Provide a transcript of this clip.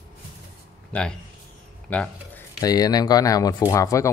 Đây. Đó. Thì anh em coi nào mình phù hợp với con.